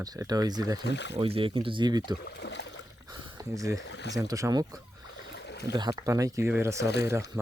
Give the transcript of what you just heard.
এটা ওই যে দেখেন, ওই যে কিন্তু জীবিত, এই যে জ্যান্ত শামুক, এদের হাত পা নাই, কীভাবে এরা চলে এরা।